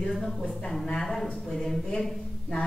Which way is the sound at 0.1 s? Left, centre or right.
Centre.